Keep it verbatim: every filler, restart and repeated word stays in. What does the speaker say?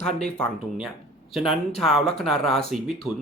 ท่านได้ฟังตรงเนี้ยฉะนั้นชาวลัคนาราศีมิถุน